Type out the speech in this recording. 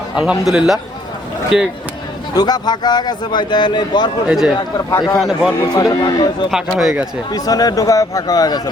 আলহামদুলিল্লাহ। কে ঢোকা ফাঁকা হয়ে গেছে ভাই, দেখেন এই ভরপুর এই যে একবার ফাঁকা এখানে ভরপুর ছিল, ফাঁকা হয়ে গেছে, পিছনে ঢোকা ফাঁকা হয়ে গেছে।